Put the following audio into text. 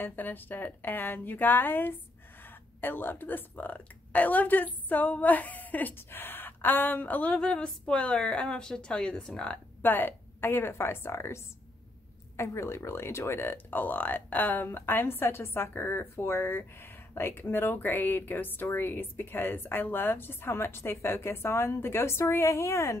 And finished it. And you guys, I loved this book. I loved it so much. A little bit of a spoiler. I don't know if I should tell you this or not, but I gave it 5 stars. I really, really enjoyed it a lot. I'm such a sucker for like middle grade ghost stories because I love just how much they focus on the ghost story at hand.